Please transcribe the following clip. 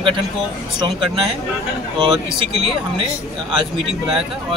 संगठन को स्ट्रॉन्ग करना है और इसी के लिए हमने आज मीटिंग बुलाया था। और।